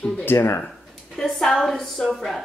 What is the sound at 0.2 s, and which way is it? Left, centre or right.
Speech, left.